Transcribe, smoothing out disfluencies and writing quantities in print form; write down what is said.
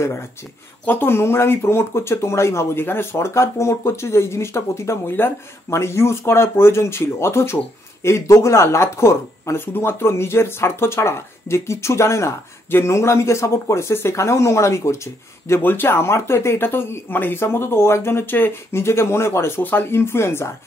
বেড়াচ্ছে, কত নোংরামি প্রমোট করছে তোমরাই ভাবো। যেখানে সরকার প্রমোট করছে যে এই জিনিসটা প্রতিটা মহিলার মানে ইউজ করার প্রয়োজন ছিল, অথচ এই দোগলা লাতখোর মানে শুধুমাত্র নিজের স্বার্থ ছাড়া যে কিচ্ছু জানে না, যে নোংরামিকে সাপোর্ট করে, সে সেখানেও নোংরামি করছে। যে বলছে আমার তো এতে এটা তো মানে হিসাব মতো তো ও একজন হচ্ছে নিজেকে মনে করে সোশ্যাল ইনফ্লুয়েন্সার।